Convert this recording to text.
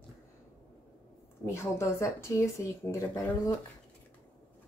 Let me hold those up to you so you can get a better look.